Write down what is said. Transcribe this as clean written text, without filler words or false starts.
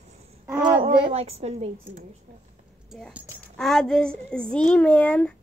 I don't really like spin baits either. So. Yeah. I have this Z-Man.